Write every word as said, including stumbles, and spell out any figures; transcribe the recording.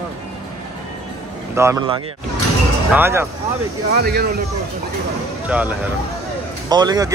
दस मिनट लंघ गए। हाँ जा। आ वेखी आ लगे रोलर कोस्टर। चल यार बॉलिंग।